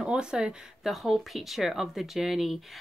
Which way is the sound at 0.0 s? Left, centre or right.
Right.